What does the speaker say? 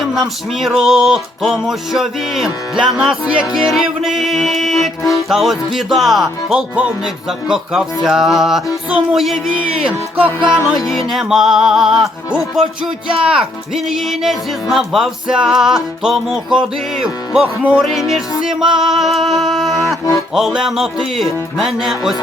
Нам шміру, тому що він для нас є керівник. Та ось біда, полковник закохався, сумує він, коханої нема. У почуттях він їй не зізнавався, тому ходив похмурий між всіма. Олено, ти мене ось.